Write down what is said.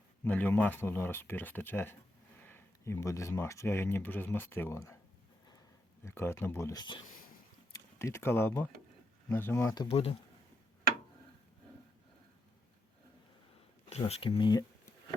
Налью масло, воно розтече і буде змащу. Я його ніби вже змастив, але яка на будуще. Тут калаба нажимати буду. Трошки мені.